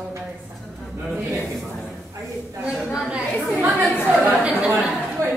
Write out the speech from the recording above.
Una de esas. No lo tenés que mandar. Ahí está. No, ese mandan solo.